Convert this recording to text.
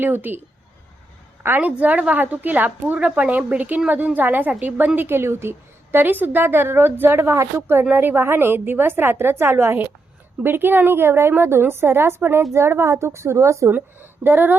होती आणि जड वाहतुकीला पूर्णपणे बिडकीनमधून जाण्यासाठी बंदी केली होती. तरीसुद्धा दररोज जड वाहतूक करणारी वाहने दिवस रात्र चालू आहे. बिडकीन आणि गेवराईमधून सर्रासपणे जड वाहतूक सुरू असून दररोज.